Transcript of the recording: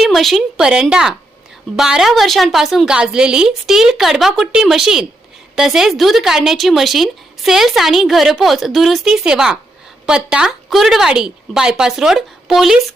Machine Paranda. 12 वर्षांपासून गाजलेली steel कडबाकुट्टी machine तसेच दूध काढण्याची मशीन, सेल्स आणि घरपोच दुरुस्ती सेवा. पत्ता: कुर्डवाडी bypass road, police.